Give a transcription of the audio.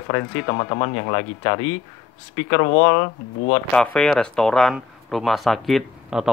Referensi teman-teman yang lagi cari speaker wall buat kafe, restoran, rumah sakit, atau